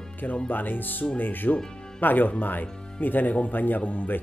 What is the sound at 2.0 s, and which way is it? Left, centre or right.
Speech, left.